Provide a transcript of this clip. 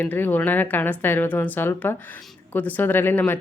ರೀ. ಹೂರ್ಣನೇ ಕಾಣಿಸ್ತಾ ಇರೋದು ಒಂದು ಸ್ವಲ್ಪ ಕುದಿಸೋದ್ರಲ್ಲಿ ನಮ್ಮ.